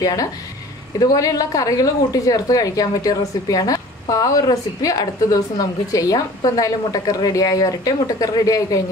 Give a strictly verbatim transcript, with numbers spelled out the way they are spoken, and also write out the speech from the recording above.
ഇതുപോലെയുള്ള കറികൾ കൂട്ടി ചേർത്ത് കഴിക്കാൻ പറ്റിയ റെസിപ്പിയാണ്. അപ്പോൾ ആ ഒരു റെസിപ്പി അടുത്ത ദിവസം നമുക്ക് ചെയ്യാം. ഇപ്പം എന്തായാലും മുട്ടക്കറി റെഡിയായി വരട്ടെ. മുട്ടക്കറി റെഡിയായി കഴിഞ്ഞ്.